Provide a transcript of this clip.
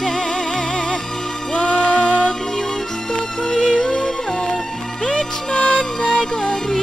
V ognju s to ljubav večno ne gori.